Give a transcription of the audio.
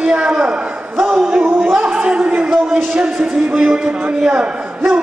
القيامة ضوءه أحسن من ضوء الشمس في بيوت الدنيا. لو.